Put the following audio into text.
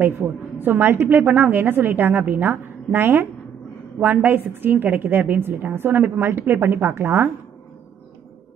By 4. So multiply பண்ணால் அவங்க என்ன சொல்லிட்டாங்க அப்படின்னா 9 1 by 16 கிடைக்குது அப்படின்னு சொல்லிட்டாங்க. ஸோ நம்ம இப்போ மல்டிப்ளை பண்ணி பார்க்கலாம்.